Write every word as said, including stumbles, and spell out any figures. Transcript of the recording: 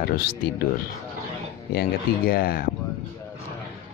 Harus tidur. Yang ketiga,